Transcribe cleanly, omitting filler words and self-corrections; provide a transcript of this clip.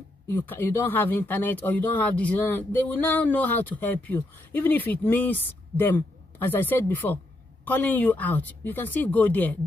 You don't have internet or you don't have this, they will now know how to help you. Even if it means them, as I said before, calling you out, you can still go there.